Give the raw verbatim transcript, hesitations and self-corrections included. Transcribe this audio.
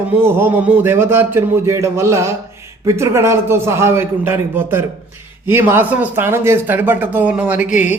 హోమము, దేవతార్చనము చేయడం వల్ల పితృగణాలతో సహా వైకుంఠానికి పోతారు. ఈ మాసం స్నానం చేసి తడిబట్టతో ఉన్నవానికి.